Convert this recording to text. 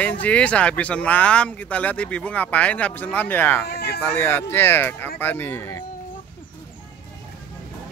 Sih habis senam, kita lihat ibu-ibu ngapain habis senam ya. Kita lihat cek apa nih.